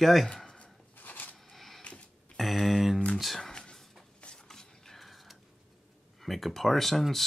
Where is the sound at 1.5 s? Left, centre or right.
Centre.